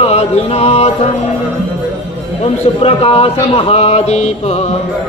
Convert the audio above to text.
अधिनाथं। Om Suprakash महादीप।